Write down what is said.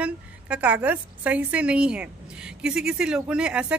का कागज़ सही से नहीं है। किसी किसी लोगों ने ऐसा।